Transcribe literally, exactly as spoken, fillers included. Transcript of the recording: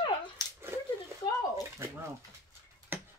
Where did it go? I don't know.